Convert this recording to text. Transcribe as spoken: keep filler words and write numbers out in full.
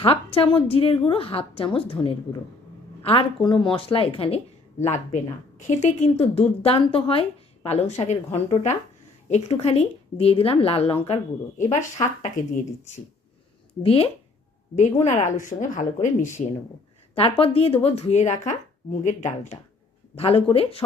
Half চামচ জিরের গুঁড়ো, হাফ চামচ ধনের গুঁড়ো। আর কোনো মশলা এখানে লাগবে না। খেতে কিন্তু দুর্দান্ত হয় পালং শাকের ঘন্টটা। একটুখানি দিয়ে দিলাম লাল লঙ্কার গুঁড়ো। এবার শাকটাকে দিয়ে দিচ্ছি, দিয়ে বেগুন আর আলুর সঙ্গে ভালো করে মিশিয়ে নেব। তারপর দিয়ে দেবো ধুয়ে রাখা মুগের ডালটা ভালো করে।